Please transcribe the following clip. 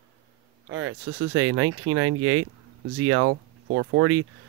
Alright, so this is a 1998 ZL 440.